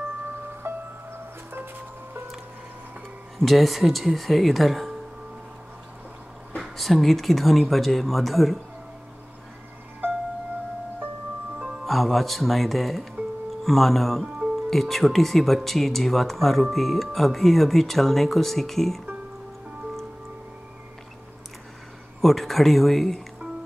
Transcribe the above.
जैसे जैसे इधर संगीत की ध्वनि बजे, मधुर आवाज सुनाई दे, मानो एक छोटी सी बच्ची जीवात्मा रूपी अभी अभी चलने को सीखी, उठ खड़ी हुई।